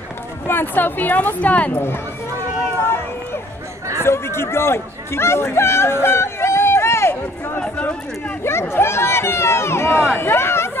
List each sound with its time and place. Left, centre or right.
0.5 s speech: left
1.8 s speech: left
4.0 s speech: left
7.6 s speech: left
8.5 s speech: left